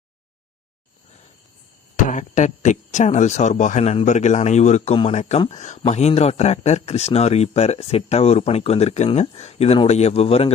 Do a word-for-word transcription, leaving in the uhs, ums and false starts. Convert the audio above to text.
Tractor tech channel சார்பாக நண்பர்கள் அனைவருக்கும் வணக்கம். மஹேந்திரா டிராக்டர் கிருஷ்ணா ரீப்பர் செட்டாக விற்பனைக்கு வந்திருக்குங்க. இதனுடைய விவரங்கள்.